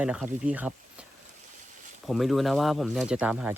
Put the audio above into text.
นะครับพี่ๆครับ ผมไม่รู้นะว่าผมเนี่ยจะตามหา